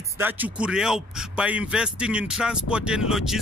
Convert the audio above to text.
That you could help by investing in transport and logistics.